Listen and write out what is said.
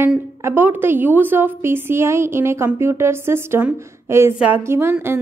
And about the use of PCI in a computer system is given in